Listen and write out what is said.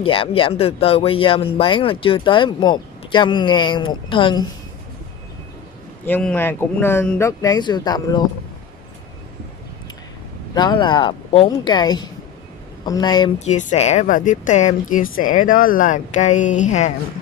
Giảm giảm từ từ, bây giờ mình bán là chưa tới 100.000 một thân. Nhưng mà cũng nên rất đáng sưu tầm luôn. Đó là 4 cây hôm nay em chia sẻ, và tiếp theo em chia sẻ đó là cây hàm.